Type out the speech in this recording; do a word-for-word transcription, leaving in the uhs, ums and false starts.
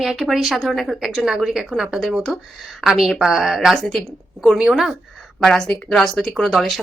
একেবারেই সাধারণ একজন নাগরিক এখন আপনাদের মতো। আমি রাজনীতিক কর্মীও না বা রাজনীতিক রাজনৈতিক কোনো দলের সাথে।